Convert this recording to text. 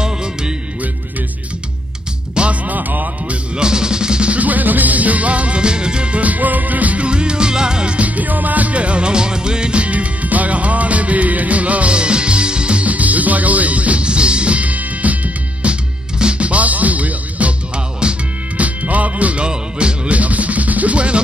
Smother me with kisses, bust my heart with love. 'Cause when I'm in your arms, I'm in a different world. Just to realize you're my girl. I wanna cling to you like a honeybee, and your love is like a raging sea. Bust me with the power of your loving lips. 'Cause when I'm